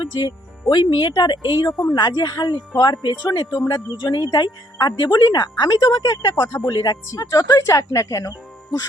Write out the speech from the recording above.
যে ওই মেয়েটার এই রকম নাজেহাল হওয়ার পেছনে তোমরা দুজনেই দায়ী। আর দেবলীনা, আমি তোমাকে একটা কথা বলে রাখছি, যতই চাক না কেন।